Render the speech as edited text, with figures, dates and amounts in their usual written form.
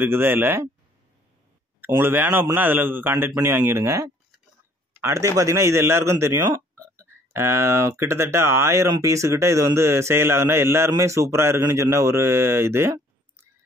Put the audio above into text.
இருக்குது. அதில் உங்களுக்கு வேணும் அப்படின்னா அதில் கான்டாக்ட் பண்ணி வாங்கிடுங்க. அடுத்து பார்த்தீங்கன்னா இது எல்லாருக்கும் தெரியும். கிட்டத்தட்ட 1000 பீஸுக்கிட்ட இது வந்து சேல் ஆகுனா எல்லாருமே சூப்பராக இருக்குன்னு சொன்ன ஒரு இது.